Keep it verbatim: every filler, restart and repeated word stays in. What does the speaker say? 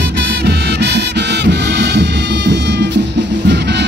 (no speech)